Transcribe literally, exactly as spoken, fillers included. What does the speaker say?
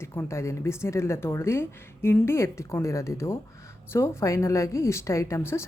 ಎತ್ತಿಕೊಳ್ತಾ ಇದ್ದೀನಿ. ಬಿಸಿನೀರೆಲ್ಲ ತೊಳೆದು ಹಿಂಡಿ ಎತ್ತಿಕೊಂಡಿರೋದಿದು. ಸೊ ಫೈನಲಾಗಿ ಇಷ್ಟು ಐಟಮ್ಸು.